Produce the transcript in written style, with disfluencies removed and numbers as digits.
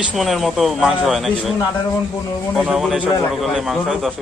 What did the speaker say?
20 মনের মতো মাংস হয় নাকি? 20 মণ, 18 মণ, 15 মণ, 15 মণ এসব গরুগুলো মাংস হয়। দর্শক।